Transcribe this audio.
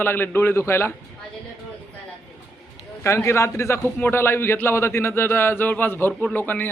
लागले डोळे दुखायला. माझे लय डोळे दुखायला लागले. कारण की रात्रीचा खूप मोठा लाईव्ह घेतला होता तिनं, तर जवळपास भरपूर लोकांनी.